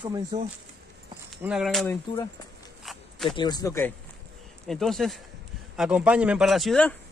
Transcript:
Comenzó una gran aventura de Klebercito K. Entonces, acompáñenme para la ciudad.